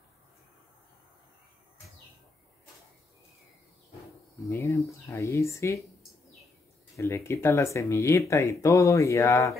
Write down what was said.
Miren, pues ahí sí. Se le quita la semillita y todo y ya.